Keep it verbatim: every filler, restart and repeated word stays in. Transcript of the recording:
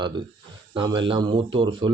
நாம் எல்லாம் மூத்தோர் சொல்.